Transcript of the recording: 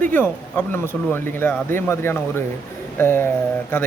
தெரியும் அப்படின்னு நம்ம சொல்லுவோம் இல்லைங்களா? அதே மாதிரியான ஒரு கதை.